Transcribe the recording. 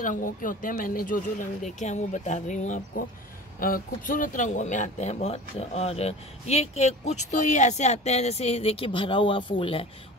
रंगों के होते हैं। मैंने जो जो रंग देखे हैं वो बता रही हूँ आपको। खूबसूरत रंगों में आते हैं बहुत। और ये कुछ तो ये ऐसे आते हैं जैसे देखिए भरा हुआ फूल है।